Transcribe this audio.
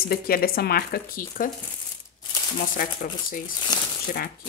Esse daqui é dessa marca Kika. Vou mostrar aqui pra vocês. Vou tirar aqui.